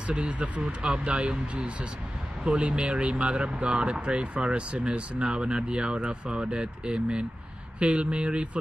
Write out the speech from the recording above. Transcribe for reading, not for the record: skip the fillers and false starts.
Is the fruit of thy womb, Jesus. Holy Mary, Mother of God, pray for us sinners, now and at the hour of our death. Amen. Hail Mary, full